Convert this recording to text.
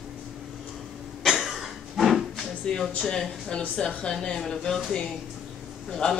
אז היות שהנושא אכן מלווה אותי נראה.